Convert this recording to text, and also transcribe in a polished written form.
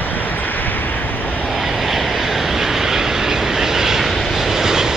(no speech)